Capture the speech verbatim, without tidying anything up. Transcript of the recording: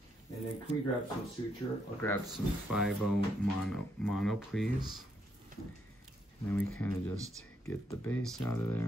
And then can we grab some suture? I'll grab some five oh mono, mono, please. And then we kind of just get the base out of there.